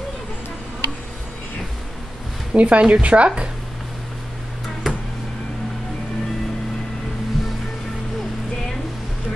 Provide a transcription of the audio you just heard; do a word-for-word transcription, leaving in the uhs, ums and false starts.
Can you find your truck?